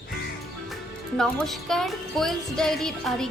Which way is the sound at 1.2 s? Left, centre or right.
Centre.